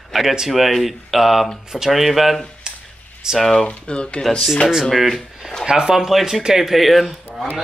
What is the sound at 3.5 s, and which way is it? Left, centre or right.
Speech, left.